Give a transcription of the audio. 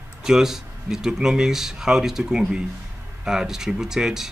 Just the tokenomics, how this token will be distributed.